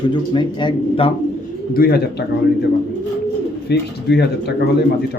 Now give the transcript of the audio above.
সুযোগ নেই, একদম 2000 টাকা হলে নিতে পারবেন। ফিক্সড 2000 টাকা হলে মাদিটা।